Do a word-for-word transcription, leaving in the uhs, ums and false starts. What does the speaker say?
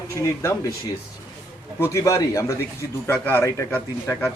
চিনির দাম বেশি এসছে। প্রতিবারই আমরা দেখেছি দু টাকা, আড়াই টাকা, তিন টাকা।